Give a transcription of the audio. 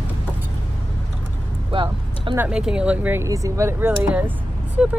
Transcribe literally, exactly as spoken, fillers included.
Well, I'm not making it look very easy, but it really is super.